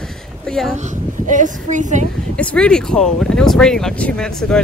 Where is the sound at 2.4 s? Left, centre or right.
Centre.